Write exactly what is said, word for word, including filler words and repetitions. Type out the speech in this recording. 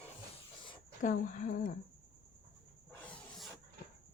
เก้าห้า